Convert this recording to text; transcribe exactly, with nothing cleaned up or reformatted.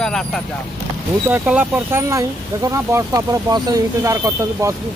ରାସ୍ତା ଜାମ୍। ମୁଁ ତ ଏକଲା ପରେଶାନ ନାହିଁ, ଦେଖ ନା, ବସ୍ ଷ୍ଟପ୍ରେ ବସ୍ ଇନ୍ତଜାର କରିଛନ୍ତି ବସ୍କୁ।